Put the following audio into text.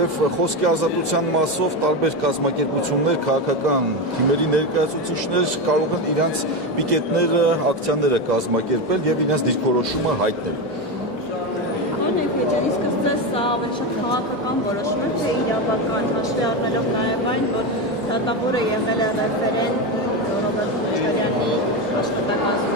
Խոսքի ազատության մասով տարբեր կազմակերպություններ, քաղաքական թիմերի ներկայացուցիչներ կարող են իրենց պիկետները, ակցիաները կազմակերպել եւ իրենց դիրքորոշումը հայտնել։ Պարոն Էփեջյան, իսկ ըստ ձեզ սա ավելի շատ քաղաքական որոշում է, թե իրավական, հաշվի առնելով նաև այն, որ դատավորը եղել է ռեֆերենտ Ռոբերտ Քոչարյանի աշխատակազմում։